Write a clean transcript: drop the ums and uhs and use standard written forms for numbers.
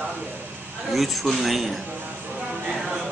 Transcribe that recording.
Useful नहीं है।